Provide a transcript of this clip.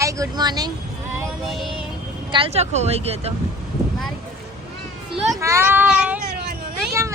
Hi, good morning. કાલ ચો ખોવાઈ ગયો તો? હાય. તું કેમ?